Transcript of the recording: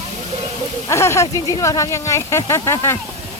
จริงๆเราทำยังไง